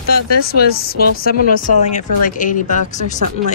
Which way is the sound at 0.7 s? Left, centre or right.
Left.